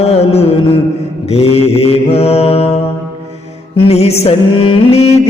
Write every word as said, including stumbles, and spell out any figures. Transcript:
దేవా, నీ సన్నిధి.